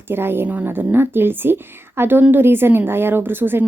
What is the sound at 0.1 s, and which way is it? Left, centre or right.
A woman's voice, right.